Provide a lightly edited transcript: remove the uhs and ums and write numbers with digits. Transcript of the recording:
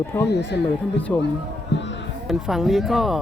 พร้อมอยู่เสมอท่านผู้ชม ฝั่งนี้ก็